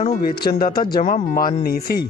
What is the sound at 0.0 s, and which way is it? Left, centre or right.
Speech, left.